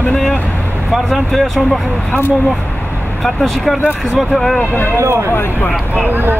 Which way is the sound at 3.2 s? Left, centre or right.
Centre.